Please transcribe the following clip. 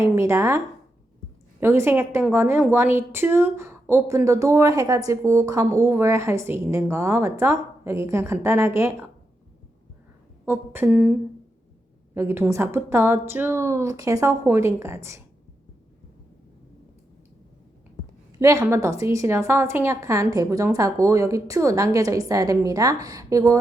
입니다. 여기 생략된 거는 wanted to open the door 해가지고 come over 할 수 있는 거 맞죠? 여기 그냥 간단하게 open 여기 동사부터 쭉 해서 holding까지 를 한 번 더 쓰기 싫어서 생략한 대부정사고 여기 to 남겨져 있어야 됩니다. 그리고